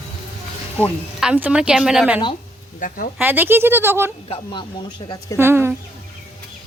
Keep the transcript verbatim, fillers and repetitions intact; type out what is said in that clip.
করি। আমি তোমার ক্যামেরাম্যান। নাও, দেখাও। হ্যাঁ, দেখিয়েছি তো তখন। গা- মা- মনসা গাছকে হুম। দেখাও।